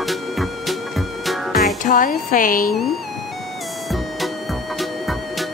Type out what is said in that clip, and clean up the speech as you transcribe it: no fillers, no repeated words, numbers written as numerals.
A dolphin.